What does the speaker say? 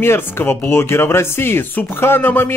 Мерзкого блогера в России Субхана.